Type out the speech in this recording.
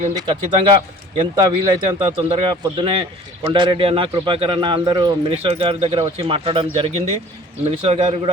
ఖచ్చితంగా ఎంత వీలైతే అంత తొందరగా పొద్దునే కొండారెడ్డి అన్న, కృపాకర్ అన్న అందరూ మినిస్టర్ గారి దగ్గర వచ్చి మాట్లాడడం జరిగింది. మినిస్టర్ గారు కూడా.